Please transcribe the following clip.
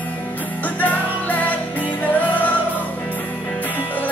Don't let me know.